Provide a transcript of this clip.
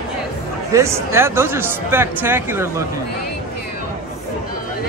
Those are spectacular looking. Thank you.